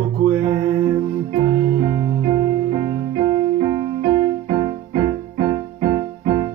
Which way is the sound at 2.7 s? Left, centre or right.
Centre.